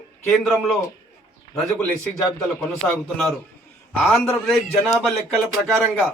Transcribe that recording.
కేంద్రంలో రజకులు ఎస్సీ జాబితాలో కొనసాగుతున్నారు. ఆంధ్రప్రదేశ్ జనాభా లెక్కల ప్రకారంగా.